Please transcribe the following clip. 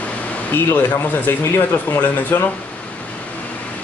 Y lo dejamos en 6 milímetros, como les menciono.